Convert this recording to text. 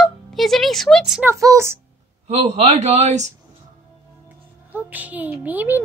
There's any sweet Snuffles. Oh, hi, guys. Okay, maybe